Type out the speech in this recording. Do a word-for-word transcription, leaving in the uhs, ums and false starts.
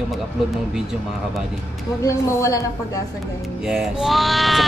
Mag-upload ng video, mga kabady. Huwag lang mawala ng pag-asa, guys. Yes. At saka